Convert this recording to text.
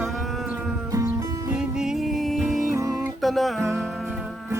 Ining tanan.